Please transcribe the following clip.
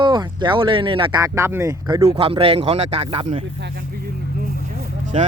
แจ๋วเลยนี่หน้ากากดำนี่เคยดูความแรงของหน้ากากดำนี่ พากันไปยืนนู่นหมดแล้ว ใช่